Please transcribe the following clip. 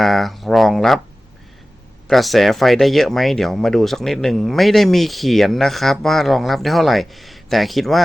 รองรับ กระแสไฟได้เยอะไหมเดี๋ยวมาดูสักนิดหนึ่งไม่ได้มีเขียนนะครับว่ารองรับได้เท่าไหร่ แต่คิดว่า